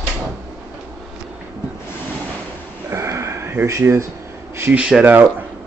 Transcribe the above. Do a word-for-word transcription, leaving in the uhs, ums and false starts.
Uh, here she is. She shed out.